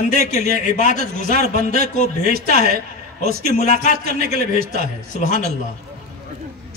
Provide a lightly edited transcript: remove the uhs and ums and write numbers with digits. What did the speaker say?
बंदे के लिए इबादत गुजार बंदे को भेजता है और उसकी मुलाकात करने के लिए भेजता है। सुबहान अल्लाह।